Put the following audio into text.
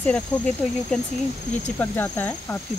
से रखोगे तो you can see ये चिपक जाता है आपकी।